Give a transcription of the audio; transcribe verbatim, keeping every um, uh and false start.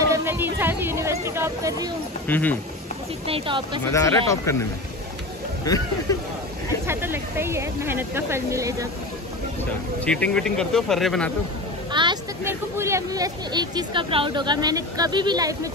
मैं तीन साल से यूनिवर्सिटी टॉप कर रही हूँ, हम्म इतना ही टॉप का मजा आ रहा है टॉप करने में? अच्छा तो लगता ही है, मेहनत का फल मिले जब। अच्छा, चीटिंग वीटिंग करते हो, फर्रे बनाते हो? आज तक मेरे को पूरी M B B S में एक चीज़ का प्राउड होगा, मैंने कभी भी लाइफ में।